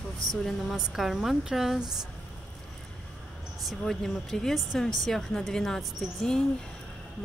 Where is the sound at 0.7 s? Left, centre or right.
Centre.